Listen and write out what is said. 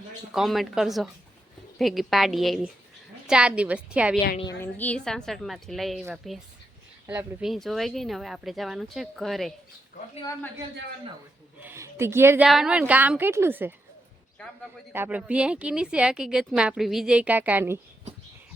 Comment કરજો. ભેગી પાડી આવી, 4 દિવસ થયા વ્યાણી અને ગીર 67માંથી લઈ આવ્યા ભેંસ. એટલે આપણે ભેંસ જોવાઈ ગઈ ને હવે આપણે જવાનું છે ઘરે. તે ઘેર જવાનું હોય ને, કામ કેટલું છે? આપણે ભેં કીની છે હકીકતમાં આપણી વિજય કાકાની.